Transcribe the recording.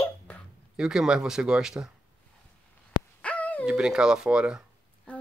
E o que mais você gosta de brincar lá fora?